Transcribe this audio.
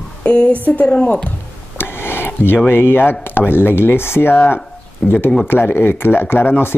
Ese terremoto. Yo veía, a ver, la iglesia, yo tengo clara noción.